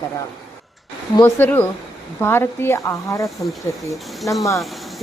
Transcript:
ಮೊಸರು ಭಾರತೀಯ ಆಹಾರ ಸಂಸ್ಕೃತಿ ನಮ್ಮ.